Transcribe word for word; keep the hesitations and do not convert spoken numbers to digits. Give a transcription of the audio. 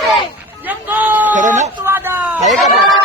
खरं ना? आहे का?